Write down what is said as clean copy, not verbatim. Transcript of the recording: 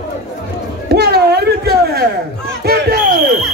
Voilà, arbitre. Comptez.